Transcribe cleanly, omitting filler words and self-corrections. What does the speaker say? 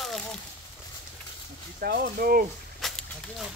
Aquí está hondo.